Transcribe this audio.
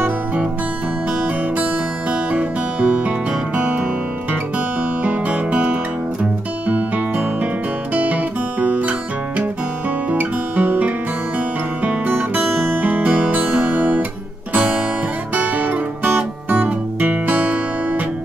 (no speech)